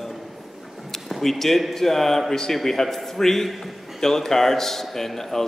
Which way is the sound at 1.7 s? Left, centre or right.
Centre.